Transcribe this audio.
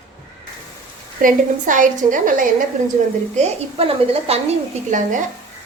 2 நிமிஷம் ஆயிடுச்சுங்க. நல்லா எண்ணெய் பிரிஞ்சு வந்திருக்கு. இப்போ நம்ம இதில் தண்ணி ஊற்றிக்கலாங்க.